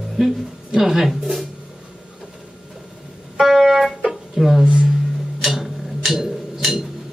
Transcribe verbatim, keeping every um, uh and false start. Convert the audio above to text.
うん。あ、はい。いきます。 One, two, three.